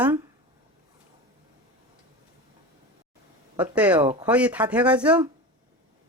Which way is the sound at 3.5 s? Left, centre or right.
Centre.